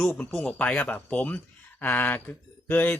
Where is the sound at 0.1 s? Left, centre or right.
Left.